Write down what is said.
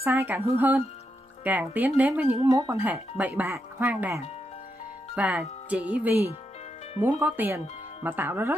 Sai càng hư hơn, càng tiến đến với những mối quan hệ bậy bạ, hoang đàng. Và chỉ vì muốn có tiền mà tạo ra rất.